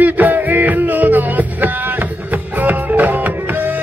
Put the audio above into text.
ているのさ。